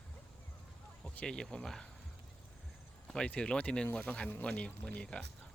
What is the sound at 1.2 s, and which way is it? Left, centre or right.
Speech, centre.